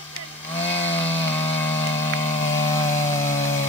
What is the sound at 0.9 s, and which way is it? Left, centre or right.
Chainsaw, centre.